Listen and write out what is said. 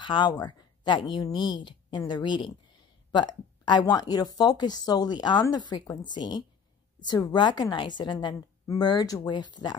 power that you need in the reading. But I want you to focus solely on the frequency to recognize it and then merge with that.